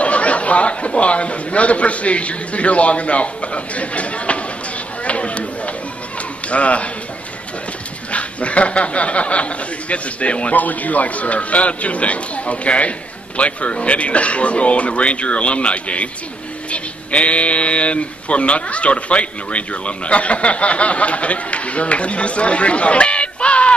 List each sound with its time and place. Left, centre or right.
0.0 s a man's voice: left
5.0 s chop: left
6.5 s speech: left
8.1 s speech: left